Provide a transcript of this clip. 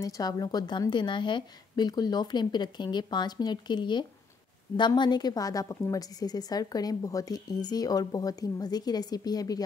चावलों को दम देना है, बिल्कुल लो फ्लेम पे रखेंगे 5 मिनट के लिए। दम आने के बाद आप अपनी मर्ज़ी से इसे सर्व करें। बहुत ही इजी और बहुत ही मज़े की रेसिपी है।